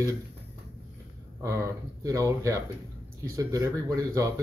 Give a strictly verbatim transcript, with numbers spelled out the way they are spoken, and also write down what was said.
Uh, it all happened. He said that everyone in his office.